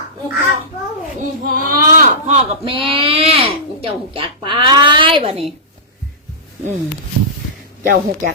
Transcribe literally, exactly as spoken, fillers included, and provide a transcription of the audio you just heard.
อือพ่อ อือพ่อ พ่อกับแม่ เจ้าหูจักไป บัดนี้ อืม เจ้าหูจัก